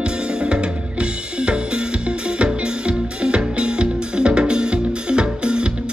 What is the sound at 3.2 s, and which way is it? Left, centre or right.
Music, right.